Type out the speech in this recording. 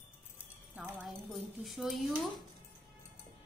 Now I am going to show you.